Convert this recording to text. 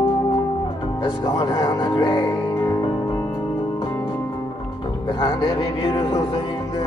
Has gone down the drain. Behind every beautiful thing.